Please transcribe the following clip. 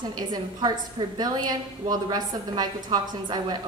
Is in parts per billion, while the rest of the mycotoxins I went